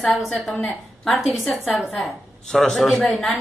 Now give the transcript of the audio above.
સારું છે, તમને મારથી વિશેષ સારું થાય. સરસ સરસ. બધી ભાઈ નાની.